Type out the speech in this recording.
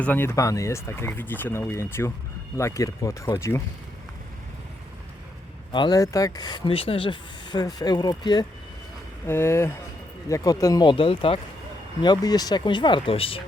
Zaniedbany jest, tak jak widzicie na ujęciu. Lakier podchodził. Ale tak myślę, że w Europie jako ten model, tak, miałby jeszcze jakąś wartość.